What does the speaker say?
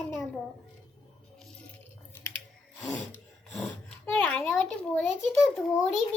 বানাবো। আমার রান্নাবাটি বলেছি তো ধরি।